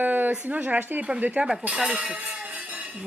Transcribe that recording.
Sinon, j'ai racheté des pommes de terre pour faire les frites.